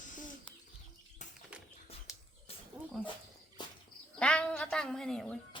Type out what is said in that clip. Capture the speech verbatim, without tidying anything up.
ตั้งเอาตั้งมาให้หน่อยโอ้ย.